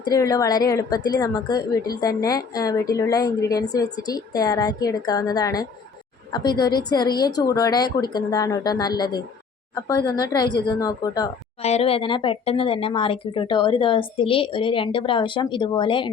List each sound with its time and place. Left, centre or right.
0.0 s a woman's voice: centre